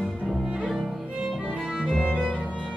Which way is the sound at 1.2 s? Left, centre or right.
Centre.